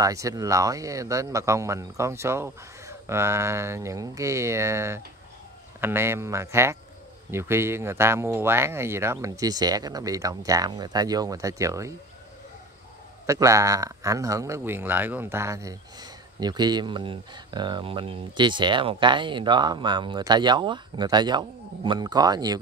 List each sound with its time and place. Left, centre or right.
0.0 s speech: centre
13.3 s speech: centre